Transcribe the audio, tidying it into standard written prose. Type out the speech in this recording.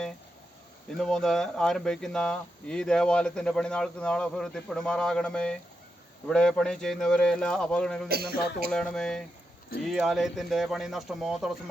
ഇന്നു മുതൽ ആരംഭിക്കുന്ന ഈ ദേവാലയത്തിന്റെ പണി നാൾക്ക് നാൾ അഭിവൃദ്ധിപ്പെടുമാറാകണമേ. ഇവിടെ പണി ചെയ്യുന്നവരെ എല്ലാ അപകടങ്ങളിൽ നിന്നും കാത്തുകൊള്ളണമേ. ഈ ആലയത്തിന്റെ പണി നഷ്ടമോ തടസ്സമോ.